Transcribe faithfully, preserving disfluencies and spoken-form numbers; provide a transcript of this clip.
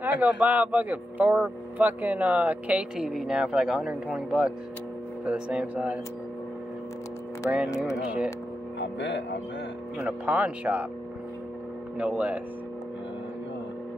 I go buy a fucking four fucking uh, K T V now for like a hundred twenty bucks for the same size. Brand new and yeah. shit. I bet, I bet. In a pawn shop, no less. Yeah, yeah.